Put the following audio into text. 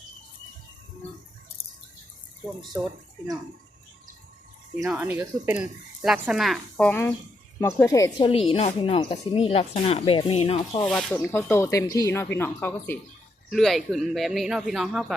ຄວາມສົດພີ່ນ້ອງ นี่เนาะ อันนี้ก็คือเป็นลักษณะของมะเขือเทศเชอรี่เนาะพี่น้อง ก็สิมีลักษณะแบบนี้เนาะ เพราะว่าต้นเขาโตเต็มที่เนาะพี่น้อง เขาก็สิเลื้อยขึ้นแบบนี้เนาะพี่น้อง เฮาก็